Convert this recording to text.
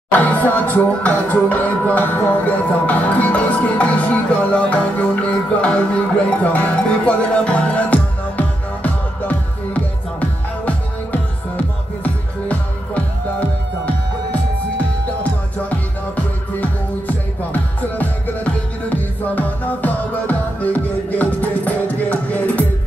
It's a joke that you never forget. Finish, finish, man, you never regret. Me follow the man and man, I don't forget. I want me the concert, market strictly live and direct. But the chase we end up in a pretty good shape. So the make a thing to do this, man, forward on the get, get, get, get, get, get, get.